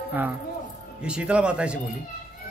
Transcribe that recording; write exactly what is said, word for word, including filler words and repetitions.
हाँ। ये शीतला माता ऐसे बोली।